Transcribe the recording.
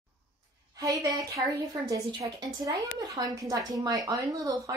Hey there, Carrie here from Desitrek, and today I'm at home conducting my own little